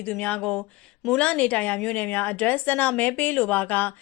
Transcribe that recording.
သူများကိုမူလနေထိုင်ရာမြို့နယ်များအတွက်ဆန္ဒမဲပေးလိုပါက။